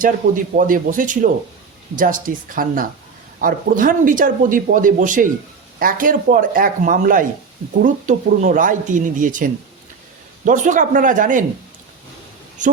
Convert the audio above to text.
বিচারপতি পদে বসেছিল জাস্টিস খান্না। আর প্রধান বিচারপতি পদে বসেই একের পর এক মামলায় গুরুত্বপূর্ণ রায় তিনি দিয়েছেন। দর্শক, আপনারা জানেন,